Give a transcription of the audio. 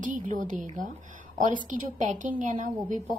Glow देगा। और इसकी जो पैकिंग है ना वो भी बहुत।